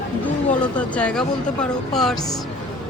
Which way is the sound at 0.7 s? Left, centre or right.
Centre.